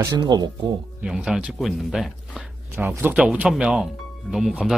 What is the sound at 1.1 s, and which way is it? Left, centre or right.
Speech, centre.